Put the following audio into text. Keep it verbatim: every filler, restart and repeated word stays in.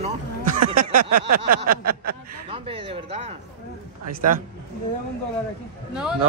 No. No, hombre, de verdad. Ahí está. Le damos un dólar aquí. No, no.